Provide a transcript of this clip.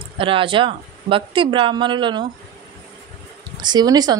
రాజా, భక్తి బ్రాహ్మణులను శివుని.